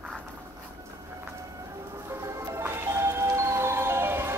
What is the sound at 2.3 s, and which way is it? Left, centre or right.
Music, right.